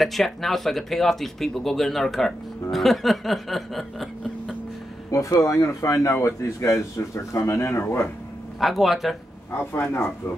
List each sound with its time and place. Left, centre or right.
0.0 s speech: centre
5.1 s speech: left
7.8 s speech: left
8.5 s speech: centre
9.5 s speech: left